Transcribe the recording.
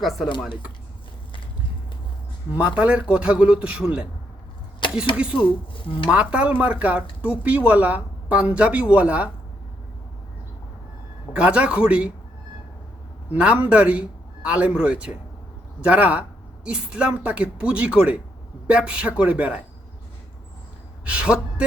আসসালামু আলাইকুম। মাতালের কথাগুলো তো শুনলেন। কিছু কিছু মাতাল মার্কা টুপিওয়ালা, পাঞ্জাবিওয়ালা, গাঁজাখড়ি, নামদারি আলেম রয়েছে, যারা ইসলামটাকে পুঁজি করে ব্যবসা করে বেড়ায়। সত্যের।